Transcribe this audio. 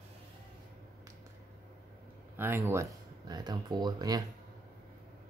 Hai nguồn. Đấy, tăng phù nhé.